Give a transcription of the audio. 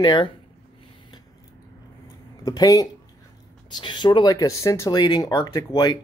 There. The paint, it's sort of like a scintillating Arctic white.